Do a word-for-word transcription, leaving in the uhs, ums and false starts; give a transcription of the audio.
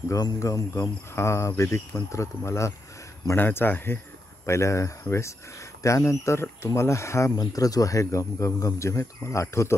गम गम गम हा वैदिक मंत्र तुम्हाला म्हणायचा आहे पहिल्या वेळेस. त्यानंतर तुम्हाला हा मंत्र जो आहे गम गम गम जेव्हा तुम्हाला आठवतं.